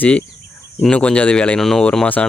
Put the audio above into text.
இன்னும் கொஞ்சம் அது விளையணும். இன்னும் ஒரு மாதம்.